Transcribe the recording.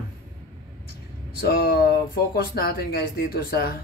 So, focus natin guys dito sa